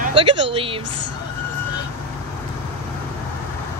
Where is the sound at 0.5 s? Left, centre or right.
Centre.